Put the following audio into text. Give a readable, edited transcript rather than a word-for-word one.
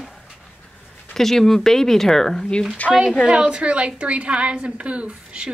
Because you babied her. You treated her. I held her like 3 times and poof, she